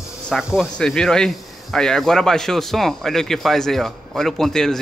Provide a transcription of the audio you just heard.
Sacou? Vocês viram aí? Aí, agora baixou o som, olha o que faz aí, ó. Olha o ponteirozinho.